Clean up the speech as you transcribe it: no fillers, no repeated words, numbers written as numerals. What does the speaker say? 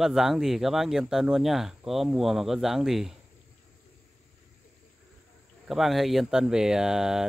Bắt dáng thì các bác yên tâm luôn nhá, có mùa mà có dáng thì các bác hãy yên tâm về.